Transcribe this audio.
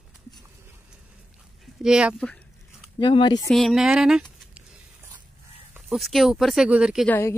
ये अब जो हमारी सेम नहर है ना, उसके ऊपर से गुजर के जाएगी।